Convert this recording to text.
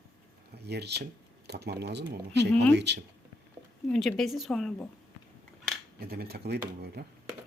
Yer için takmam lazım mı onu? Şey, halı için. Önce bezi, sonra bu. E demin takılıydı bu böyle.